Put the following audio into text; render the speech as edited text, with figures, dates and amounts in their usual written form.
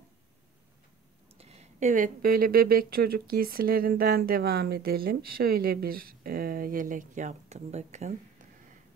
Evet, böyle bebek çocuk giysilerinden devam edelim. Şöyle bir yelek yaptım, bakın.